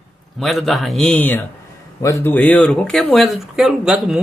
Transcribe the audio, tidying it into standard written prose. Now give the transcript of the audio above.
Moeda da rainha, moeda do euro, qualquer moeda de qualquer lugar do mundo.